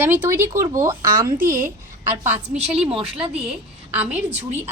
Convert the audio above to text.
আমি তৈরি করব আম দিয়ে আর পাঁচমিশালি মশলা দিয়ে আমের ঝুরি।